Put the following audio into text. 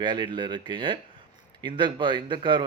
வேலிடில் இருக்குங்க. இந்த கார்.